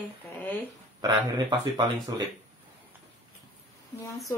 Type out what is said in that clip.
Oke. Terakhir ini pasti paling sulit. Ini yang sulit.